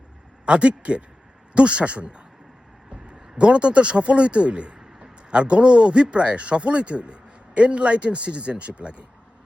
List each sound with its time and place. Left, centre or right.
0.4 s a man's voice: right